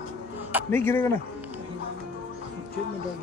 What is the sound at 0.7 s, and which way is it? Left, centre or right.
Speech, centre.